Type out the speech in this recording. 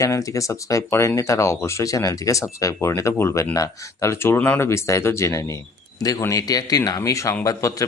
চ্যানেলটিকে সাবস্ক্রাইব করেননি, তারা অবশ্যই চ্যানেলটিকে সাবস্ক্রাইব করে নিতে ভুলবেন না। তাহলে চলুন আমরা বিস্তারিত জেনে নিই। দেখুন, এটি একটি নামী সংবাদপত্রে।